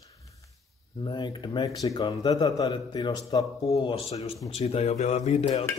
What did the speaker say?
Naked Mexican. Tätä taidettiin ostaa pullossa just, mutta siitä ei ole vielä videota.